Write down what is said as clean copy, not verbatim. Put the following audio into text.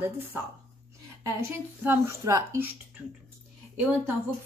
De sal. A gente vai misturar isto tudo. Eu então vou